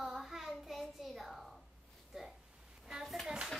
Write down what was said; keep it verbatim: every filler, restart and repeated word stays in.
和炭治郎，对，然后这个是。